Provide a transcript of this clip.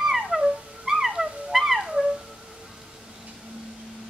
(no speech)